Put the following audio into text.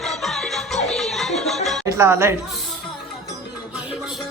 Light लावा, light.